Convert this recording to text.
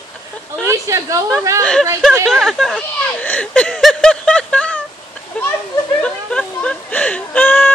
Alicia, go around right there.